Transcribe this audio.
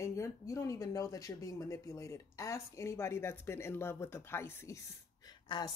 And you don't even know that you're being manipulated. Ask anybody that's been in love with the Pisces. Ask.